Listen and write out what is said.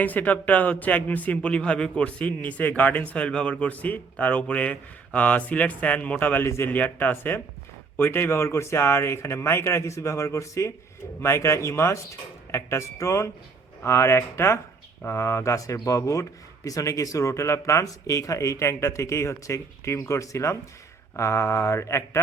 Set আপটা হচ্ছে একদম সিম্পলিভাবে করছি। নিচে গার্ডেন সয়েল ব্যবহার করছি, তার উপরে সিলেট স্যান্ড মোটা বালি যে লেয়ারটা আছে ওইটাই ব্যবহার করছি। আর এখানে মাইক্রা কিছু ব্যবহার করছি, মাইক্রা ইমাস্ট, একটা স্টোন আর একটা গাছের বগুট, পিছনে কিছু রোটেলা প্লান্টস। এই ট্যাঙ্কটা থেকেই হচ্ছে ট্রিম করছিলাম। আর একটা।